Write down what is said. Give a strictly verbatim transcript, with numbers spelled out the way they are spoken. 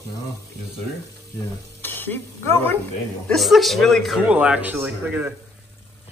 No. Yes, sir. Yeah. Keep going. Daniel. This looks really cool, actually. Look at that.